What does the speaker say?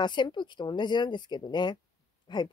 扇風機と同じなんですけどね。はい。